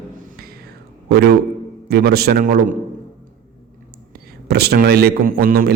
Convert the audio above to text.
ഒരു വിമർശനങ്ങളും പ്രശ്നങ്ങളിലേക്കും ഒന്നും.